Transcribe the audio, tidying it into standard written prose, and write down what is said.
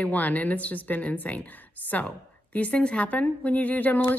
One, and it's just been insane. So these things happen when you do demolition.